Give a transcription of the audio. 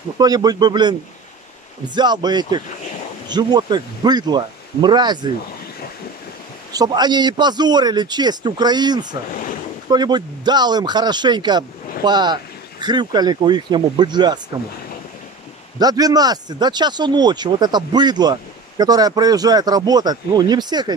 Ну, кто-нибудь бы, блин, взял бы этих животных, быдло, мразей, чтобы они не позорили честь украинца. Кто-нибудь дал им хорошенько по хрюкальнику ихнему быдляцкому. До 12, до часу ночи вот это быдло, которое приезжает работать, ну не все, конечно.